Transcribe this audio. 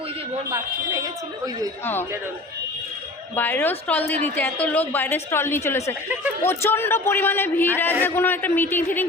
ওই যে বোন বাথরুমে গেছিল, ওই যে। ও। বাইরেও স্টল দিয়ে দিচ্ছে, এত লোক বাইরে স্টল নিয়ে চলেছে, প্রচন্ড পরিমাণে ভিড় আছে। কোনো একটা মিটিং ফিটিং।